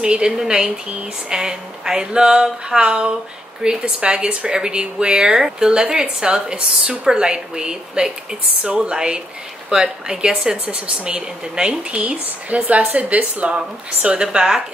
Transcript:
Made in the 90s, and I love how great this bag is for everyday wear. The leather itself is super lightweight, like it's so light, but I guess since this was made in the 90s, it has lasted this long. So the back